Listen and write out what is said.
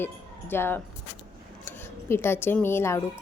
ज्या पिठाचे मी लाडू.